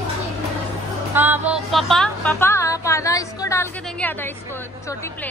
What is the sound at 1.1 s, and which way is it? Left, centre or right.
Music, centre.